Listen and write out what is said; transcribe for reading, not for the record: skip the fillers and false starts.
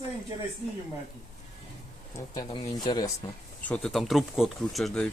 Це інтереснію метод. Ну, тебе там не інтересно. Що ти там трубку відкручуєш, да і.